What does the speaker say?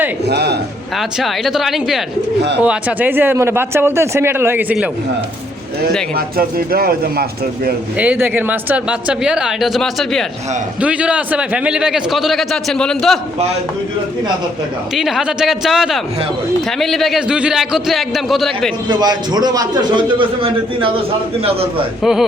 হ্যাঁ। আচ্ছা, এটা তো রানিং পেয়ার। হ্যাঁ। ও আচ্ছা, এই যে মানে বাচ্চা বলতে সেমি অ্যাডাল্ট হয়ে গেছে এগুলো। হ্যাঁ, এই দেখেন। বাচ্চা দুইটা, ওই যে মাস্টার পেয়ার। এই দেখেন মাস্টার বাচ্চা পেয়ার, আর এটা হচ্ছে মাস্টার পেয়ার। হ্যাঁ। দুই জোড়া আছে ভাই। ফ্যামিলি প্যাকেজ কত টাকা চাচ্ছেন বলেন তো? ভাই, দুই জোড়া 3000 টাকা। 3000 টাকা চাওয়া দাম। হ্যাঁ ভাই। ফ্যামিলি প্যাকেজ দুই জোড়া একত্রে একদম কত রাখবেন? একত্রে ভাই, ছোট বাচ্চা সহ্য করছে মানে 3000, 3500 ভাই। হুম।